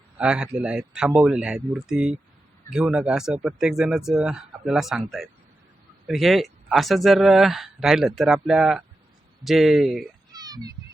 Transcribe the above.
आळा घातलेला आहे, थांबवलेल्या आहेत. मूर्ती घेऊ नका असं प्रत्येकजणच आपल्याला सांगतायत. तर हे असं जर राहिलं तर आपल्या जे.